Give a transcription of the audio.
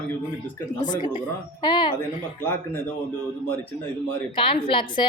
அவங்களுக்கு வந்து பிஸ்கட் நம்மளே கொடுக்குறோம். அது என்னமோ கிளாக்னு ஏதோ வந்து இது மாதிரி சின்ன இது மாதிரி கார்ன்ஃபிளாக்ஸ்.